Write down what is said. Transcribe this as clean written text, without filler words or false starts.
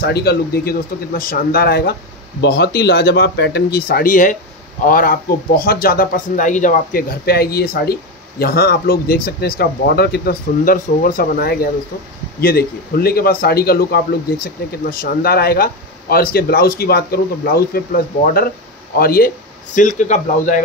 साड़ी का लुक देखिए दोस्तों कितना शानदार आएगा। बहुत ही लाजवाब पैटर्न की साड़ी है और आपको बहुत ज़्यादा पसंद आएगी जब आपके घर पे आएगी ये साड़ी। यहाँ आप लोग देख सकते हैं इसका बॉर्डर कितना सुंदर सोवर सा बनाया गया है दोस्तों। ये देखिए खुलने के बाद साड़ी का लुक आप लोग देख सकते हैं कितना शानदार आएगा। और इसके ब्लाउज़ की बात करूँ तो ब्लाउज़ पे प्लस बॉर्डर और ये सिल्क का ब्लाउज़ आएगा।